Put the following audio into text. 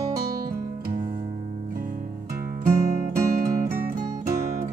(no speech)